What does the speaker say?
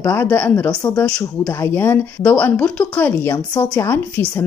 بعد أن رصد شهود عيان ضوءا برتقاليا ساطعا في سماء.